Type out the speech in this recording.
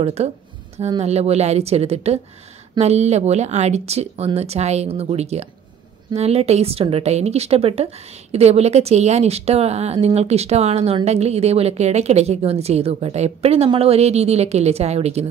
കൊടുത്ത് നല്ലപോലെ അരിച്ചെടുത്തിട്ട് നല്ലപോലെ അടിച്ച് ഒന്ന് ചായ ഒന്ന് കുടിക്കുക. നല്ല ടേസ്റ്റ് ഉണ്ട് കേട്ടോ, എനിക്കിഷ്ടപ്പെട്ട്. ഇതേപോലെയൊക്കെ ചെയ്യാൻ നിങ്ങൾക്ക് ഇഷ്ടമാണെന്നുണ്ടെങ്കിൽ ഇതേപോലെയൊക്കെ ഇടയ്ക്കിടയ്ക്കൊക്കെ ഒന്ന് ചെയ്ത് നോക്കുക കേട്ടോ. എപ്പോഴും നമ്മൾ ഒരേ രീതിയിലൊക്കെയല്ലേ ചായ കുടിക്കുന്നത്.